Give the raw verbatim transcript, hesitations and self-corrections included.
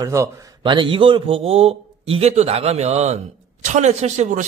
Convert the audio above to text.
그래서 만약 이걸 보고 이게 또 나가면 천에 칠십으로.